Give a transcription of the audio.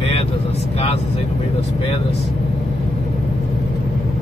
Pedras, as casas aí no meio das pedras.